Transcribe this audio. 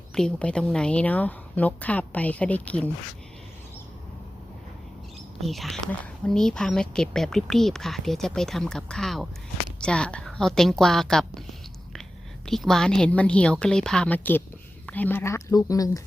ปลิวไปตรงไหนเนาะนกคาบไปก็ได้กิน นี่ค่ะนะวันนี้พามาเก็บแบบรีบๆค่ะ เดี๋ยวจะไปทำกับข้าว จะเอาแตงกวากับ พริกหวานเห็นมันเหี่ยวก็เลยพามาเก็บได้มะระลูกหนึ่ง